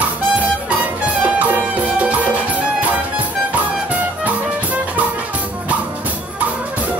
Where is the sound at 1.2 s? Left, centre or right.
Right.